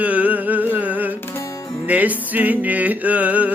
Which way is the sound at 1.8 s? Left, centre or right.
Right.